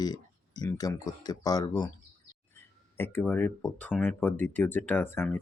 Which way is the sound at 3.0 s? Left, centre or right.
Centre.